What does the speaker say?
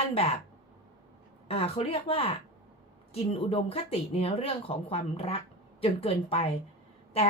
แบบ เขาเรียกว่า กินอุดมคติในเรื่องของความรักจนเกินไป แต่